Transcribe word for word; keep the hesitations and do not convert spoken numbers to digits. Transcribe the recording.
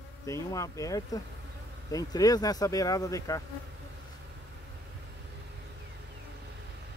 Tem uma aberta, tem três nessa beirada de cá.